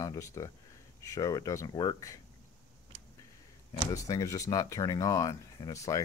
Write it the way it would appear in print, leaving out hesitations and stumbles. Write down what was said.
Just to show it doesn't work. And this thing is just not turning on. And it's like